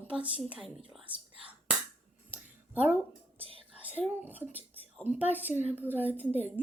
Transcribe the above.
Unboxing 타임이 들어왔습니다. 바로 제가 새로운 콘텐츠 unboxing을 해보도록 할 텐데.